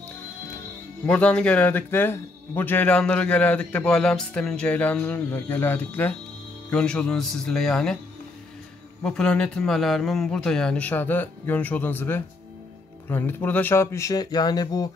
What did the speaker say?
Buradan geldikle bu ceylanları geldikle bu alarm sisteminin ceylanları geldikle görmüş olduğunuz sizle yani. Bu planetin alarmı burada yani aşağıda görmüş olduğunuz gibi. Planet burada şahap bir şey yani bu.